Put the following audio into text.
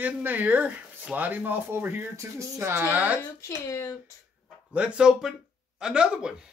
In there. Slide him off over here to the side. Too cute. Let's open another one.